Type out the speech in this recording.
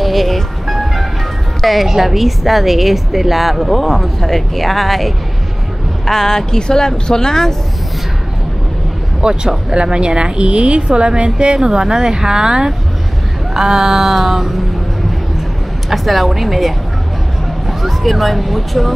Esta es la vista de este lado. Vamos a ver qué hay. Aquí son las 8 de la mañana y solamente nos van a dejar hasta la 1:30. Así es que no hay mucho.